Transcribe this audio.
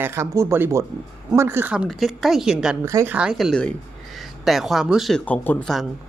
คำพูดบริบทมันคือคำใกล้เคียงกันคล้ายๆกันเลย แต่ความรู้สึกของคนฟัง